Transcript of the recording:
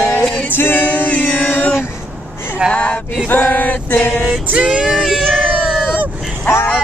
To you. Happy birthday to you.